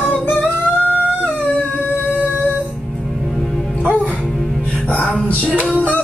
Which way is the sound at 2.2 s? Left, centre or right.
Right.